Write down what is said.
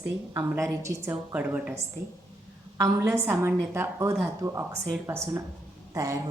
आम्लारीची चव कडवट असते. आम्ल सामान्यतः अधातू ऑक्साईडपासून तयार.